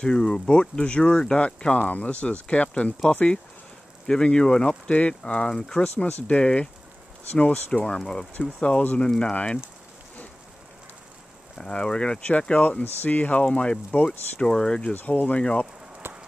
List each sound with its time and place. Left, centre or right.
0.0 s speech: centre
1.8 s speech: left
7.7 s speech: left
8.4 s speech: left
11.5 s speech: centre
15.0 s speech: left
16.0 s rain on surface: right